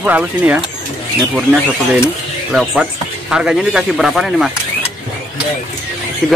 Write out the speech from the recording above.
Halus ini ya. Ini furnya seperti ini, leopard. Harganya dikasih berapa nih, Mas?